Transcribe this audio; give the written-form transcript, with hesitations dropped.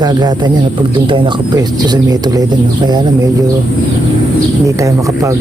Dagatan niya pag doon tayo nakapwesto sa may tulay doon, no? Kaya lang medyo hindi tayo makapag